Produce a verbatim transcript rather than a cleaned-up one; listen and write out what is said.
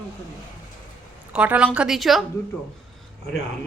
কটা লঙ্কা দিয়েছো? দুটো। আরে।